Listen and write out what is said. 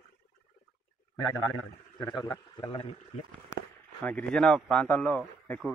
మన గిరిజన ప్రాంతాల్లో ఎక్కువ.